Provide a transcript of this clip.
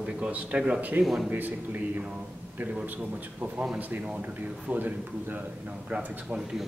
Because Tegra K1 basically, delivered so much performance, they wanted to further improve the graphics quality of